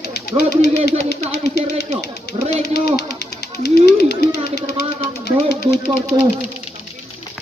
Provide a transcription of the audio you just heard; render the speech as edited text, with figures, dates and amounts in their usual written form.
Rodriguez sa gitna ni Sir Reño. Reño, ginamit naman ng ball. Good for two.